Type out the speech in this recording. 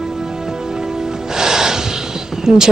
Մինչև։